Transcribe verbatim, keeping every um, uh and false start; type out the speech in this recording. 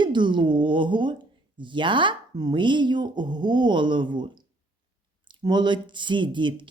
Підлогу, я мию голову. Молодці, дітки!